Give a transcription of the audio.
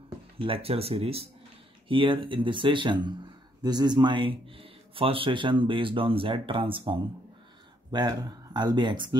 Lecture series. Here in this session, this is my first session based on Z transform, where I'll be explaining.